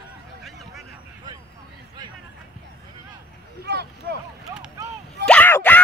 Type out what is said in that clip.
Go, go!